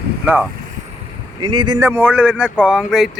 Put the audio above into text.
കേട്ടോ. ഇനി ഇതിന്റെ മുകളിൽ വരുന്ന കോൺക്രീറ്റ്.